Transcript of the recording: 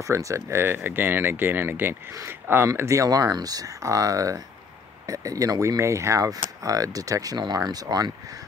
Reference it again and again and again. The alarms, you know, we may have detection alarms on.